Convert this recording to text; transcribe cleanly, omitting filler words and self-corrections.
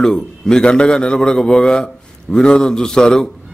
మీకు అండగా నిలబడకపోగా వినోదం చూస్తారు.